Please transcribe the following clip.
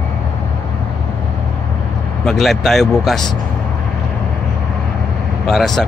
Mag-live tayo bukas para sa